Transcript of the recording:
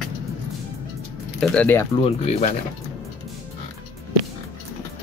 Rất là đẹp luôn quý vị bạn ạ.